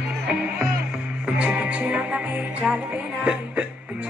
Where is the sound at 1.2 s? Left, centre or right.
Centre.